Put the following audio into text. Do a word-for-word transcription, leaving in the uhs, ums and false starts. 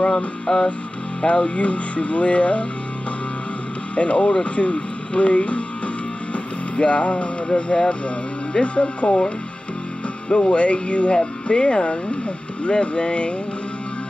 From us how you should live in order to please God of heaven. This, of course, the way you have been living.